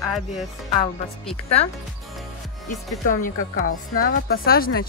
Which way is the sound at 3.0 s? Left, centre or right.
Left.